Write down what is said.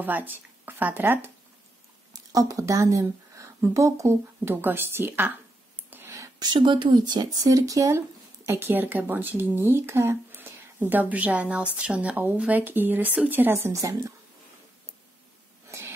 Kwadrat o podanym boku długości A. Przygotujcie cyrkiel, ekierkę bądź linijkę, dobrze naostrzony ołówek i rysujcie razem ze mną.